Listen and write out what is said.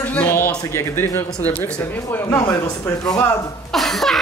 Nossa, Gui, derivei o caçador primeiro que você. Não, mas você foi reprovado.